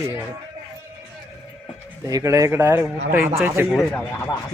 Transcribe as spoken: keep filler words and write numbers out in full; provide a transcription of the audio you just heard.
तर इकडे एक डायरेक्ट बुट्टा इंचाचे.